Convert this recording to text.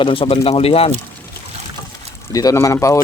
Doon sa bandang hulihan. Dito naman ang pahuli.